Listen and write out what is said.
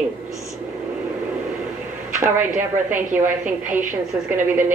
News. All right, Deborah, thank you. I think patience is going to be the